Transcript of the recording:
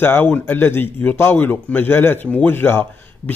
التعاون الذي يطاول مجالات موجهة.